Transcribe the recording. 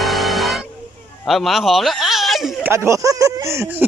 เอาหมาหอมแล้วอ้ายกัดหัว